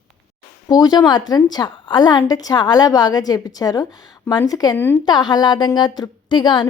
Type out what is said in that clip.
పూజ మాత్రం చాలా అంటే చాలా బాగా చేపించారు. మనసుకి ఎంత ఆహ్లాదంగా తృప్తిగా.